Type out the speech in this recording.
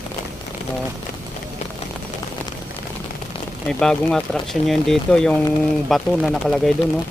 Oh. May bagong attraction yun dito, yung bato na nakalagay doon, no?